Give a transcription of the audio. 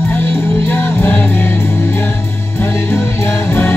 Hallelujah, hallelujah, hallelujah.